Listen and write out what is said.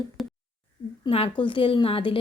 নারকোল তেল না দিলে।